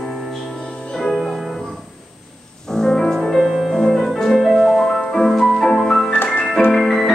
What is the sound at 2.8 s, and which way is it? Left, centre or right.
Music, centre.